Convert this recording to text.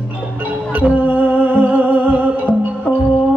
เติบโต